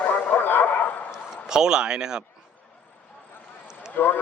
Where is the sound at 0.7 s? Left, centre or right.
Left.